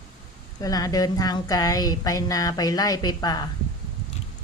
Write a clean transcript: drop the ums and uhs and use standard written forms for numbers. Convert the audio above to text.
เวลาเดินทางไกลไปนาไปไร่ไปป่า